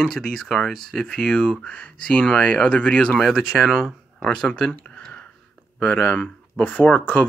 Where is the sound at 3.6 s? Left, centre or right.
Centre.